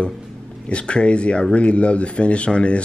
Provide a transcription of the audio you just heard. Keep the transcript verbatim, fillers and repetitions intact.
It's crazy. I really love the finish on it.